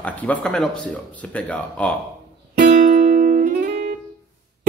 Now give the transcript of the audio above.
Aqui vai ficar melhor pra você, ó. Você pegar, ó.